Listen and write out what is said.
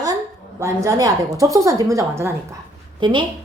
완전해야 되고 접속사는 뒷문장 완전하니까. 됐니?